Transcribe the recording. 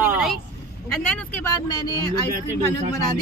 बनाई। And then उसके बाद मैंने आइसक्रीम खाने बना दी।